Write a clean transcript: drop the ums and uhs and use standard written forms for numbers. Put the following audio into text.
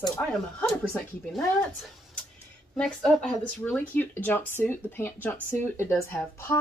So I am 100% keeping that. Next up, I have this really cute jumpsuit, the pant jumpsuit. It does have